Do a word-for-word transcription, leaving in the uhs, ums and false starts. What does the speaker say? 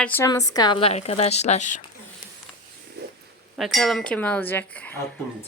Parçamız kaldı arkadaşlar. Bakalım kim alacak. Attım.